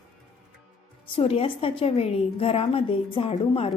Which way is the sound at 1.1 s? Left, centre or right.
Left.